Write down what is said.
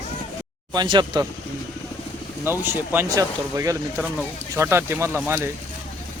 75, 975 रुपये गेले मित्रांनो. छोटा हत्तीमधला माल आहे.